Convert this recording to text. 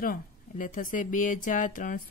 3, એટલે થશે 2300.